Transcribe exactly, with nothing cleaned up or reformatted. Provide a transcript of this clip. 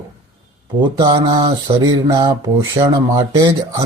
પોતાના શરીરના પોષણ માટે જ.